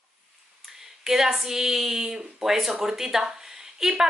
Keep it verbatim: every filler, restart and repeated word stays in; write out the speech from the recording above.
Queda así, pues eso, cortita. Y para